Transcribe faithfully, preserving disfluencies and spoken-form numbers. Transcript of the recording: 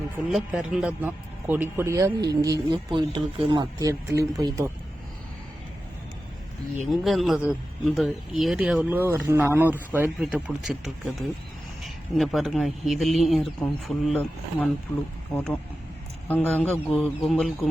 ஃபுல்லாக பிரண்டது தான். கொடி கொடியாக அது எங்கெங்கேயோ போயிட்டுருக்கு. மற்ற இடத்துலையும் போயிட்டோம். எங்கே இருந்தது? இந்த ஏரியாவில் ஒரு நானூறு ஸ்கொயர் ஃபீட்டை பிடிச்சிட்டு இருக்குது. இங்கே பாருங்கள், இதுலேயும் இருக்கும் ஃபுல்லாக மண்புழு வரும். அங்கங்கே கு கும்பல்.